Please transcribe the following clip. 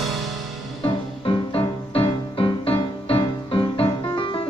(no speech)